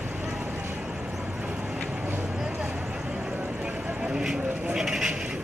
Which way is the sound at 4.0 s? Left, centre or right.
Centre.